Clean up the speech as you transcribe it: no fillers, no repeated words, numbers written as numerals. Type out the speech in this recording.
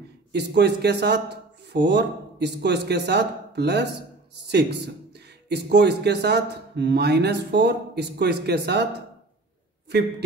इसको इसके साथ 4, इसको इसके साथ +6, इसको इसके साथ -4, इसको इसके साथ 50।